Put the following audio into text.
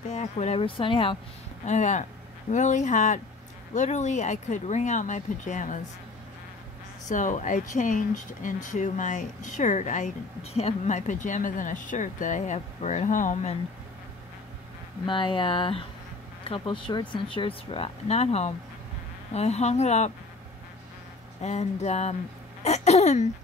Back, whatever. So anyhow, I got really hot. Literally, I could wring out my pajamas. So I changed into my shirt. I have my pajamas and a shirt that I have for at home, and my couple shorts and shirts for not home. I hung it up, and